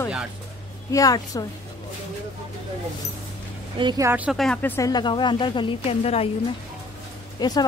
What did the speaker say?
ये 800 है। ये देखिए 800 का यहाँ पे सेल लगा हुआ है। अंदर गली के अंदर आई हूँ मैं। ये सब।